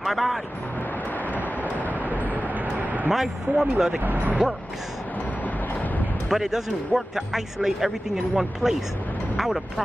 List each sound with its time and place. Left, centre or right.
0.0 s speech: centre
2.8 s vehicle: right
3.1 s speech: centre
3.7 s speech: centre
4.0 s speech: right
6.2 s speech: centre